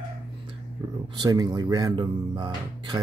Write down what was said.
Seemingly random.